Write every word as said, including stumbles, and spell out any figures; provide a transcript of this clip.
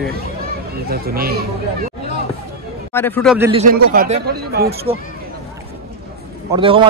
इधर तो नहीं है। हमारे फ्रूट अब जल्दी से इनको खाते हैं फ्रूट्स को। और देखो।